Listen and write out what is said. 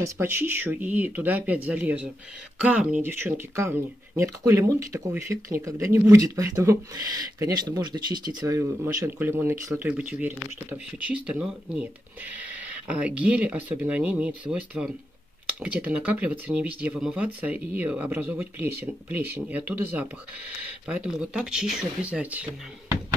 Сейчас почищу и туда опять залезу. Камни, девчонки, камни. Ни от какой лимонки такого эффекта никогда не будет. Поэтому, конечно, можно чистить свою машинку лимонной кислотой и быть уверенным, что там все чисто, но нет. А гели, особенно, они имеют свойство где-то накапливаться, не везде вымываться и образовывать плесень, и оттуда запах. Поэтому вот так чищу обязательно.